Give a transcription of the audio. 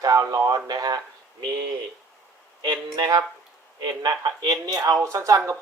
กาวร้อนนะฮะ มี N นะครับ N นะ N เนี่ยเอาสั้นๆก็